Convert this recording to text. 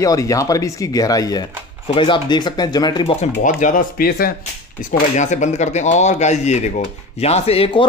और यहाँ पर भी इसकी गहराई है। तो गाइस आप देख सकते हैं ज्योमेट्री बॉक्स में बहुत ज़्यादा स्पेस है। इसको गाइस यहाँ से बंद करते हैं और गाइस ये देखो यहाँ से एक और।